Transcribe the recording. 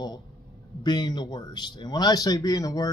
Being the worst. And when I say being the worst,